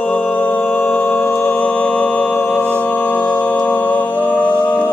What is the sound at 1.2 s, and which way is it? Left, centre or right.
Music, left.